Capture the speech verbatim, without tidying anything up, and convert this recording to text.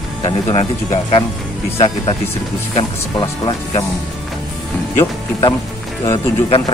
Dan itu nanti juga akan bisa kita distribusikan ke sekolah-sekolah jika membutuhkan. Yuk kita e, tunjukkan.